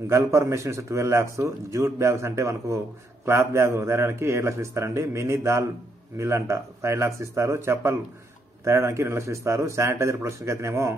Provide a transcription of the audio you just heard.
Gulper machines 12 lakhs. Jute bags అంటే మనకు cloth bag తయారడానికి 7 లక్షలు ఇస్తారండి. మినీ దాల్ మిల్ అంట 5 లాక్స్ ఇస్తారు. చెప్పల్ తయారడానికి 2 లక్షలు ఇస్తారు. శానిటైజర్ ప్రొడక్షన్కి అయితేనేమో